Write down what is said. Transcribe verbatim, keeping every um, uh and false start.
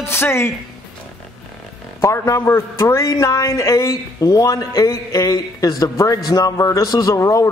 Seat. Part number three nine eight one eight eight is the Briggs number. This is a rotor.